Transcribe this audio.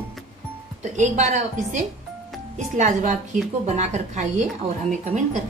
तो एक बार आप इसे इस लाजवाब खीर को बनाकर खाइए और हमें कमेंट करके।